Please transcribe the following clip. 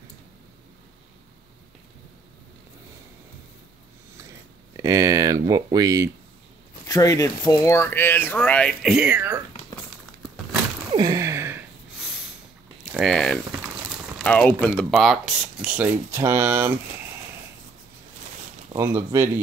And what we traded for is right here. And I opened the box to save time on the video.